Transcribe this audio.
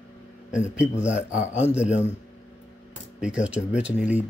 And the people that are under them, because the rich and elite